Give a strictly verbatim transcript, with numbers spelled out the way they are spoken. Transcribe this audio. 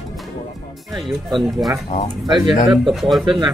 它油很滑，哦，而且它的 proportion 啊。